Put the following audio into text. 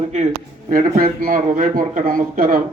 పేరు పేరున హృదయపూర్వక నమస్కారాలు.